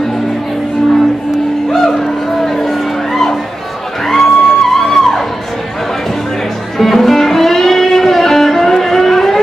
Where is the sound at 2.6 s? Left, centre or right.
Centre.